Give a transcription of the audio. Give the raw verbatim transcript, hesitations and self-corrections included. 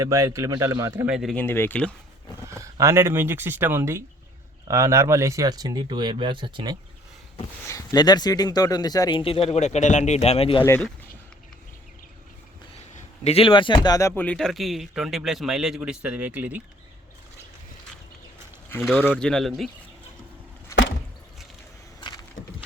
డెబ్బై ఐదు కిలోమీటర్లు మాత్రమే తిరిగింది vehicle. Android music system ఉంది. నార్మల్ ఏసీ వచ్చింది. Two air bags వచ్చినాయి. లెదర్ సీటింగ్ తోటి ఉంది సార్. ఇంటీరియర్ కూడా ఎక్కడ ఎలాంటి డ్యామేజ్ కాలేదు. డీజిల్ వర్షన్ దాదాపు లీటర్కి twenty plus mileage కూడా ఇస్తుంది వెహికల్ ఇది. ఈ డోర్ ఒరిజినల్ ఉంది.